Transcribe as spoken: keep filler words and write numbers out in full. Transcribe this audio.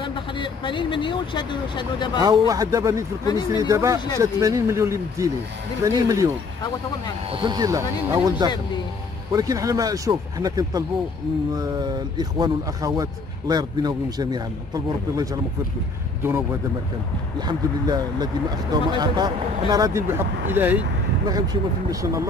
دخل ثمانين مليون شادوا شادوا دابا. ها هو واحد دابا نيت في ال commissariat دابا شاد ثمانين مليون اللي مدي ليه ثمانين مليون. ها هو تو معنا. فهمتي؟ لا ها هو لداخل. ولكن حنا ما شوف، حنا كنطلبوا من الاخوان والأخوات الله يرد بينا وبهم جميعا، نطلبوا ربي الله يجعل مغفرة الذنوب وهذا ما كان. الحمد لله الذي ما اخذ وما أعطى، حنا راضيين بحكم إلهي، ما غنمشيو ما في المشان الله.